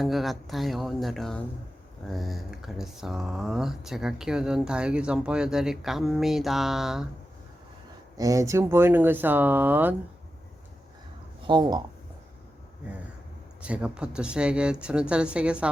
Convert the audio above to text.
것 같아요, 오늘은. 예, 그래서 제가 키워둔 다육이 좀 보여드릴까 합니다. 예, 지금 보이는 것은 홍어. 예, 제가 포트 3개, 1,000원짜리 3개.